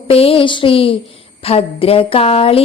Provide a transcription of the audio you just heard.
Shri Bhadrakali.